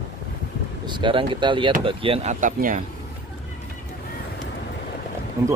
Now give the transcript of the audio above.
Sekarang kita lihat bagian atapnya. Untuk